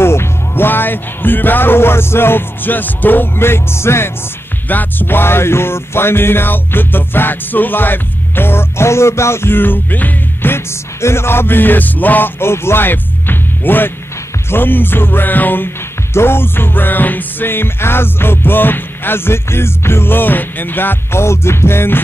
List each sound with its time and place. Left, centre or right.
0.0 s speech: left
4.6 s music: left